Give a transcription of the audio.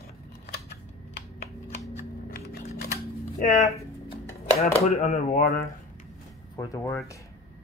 Yeah, gotta put it underwater for it to work.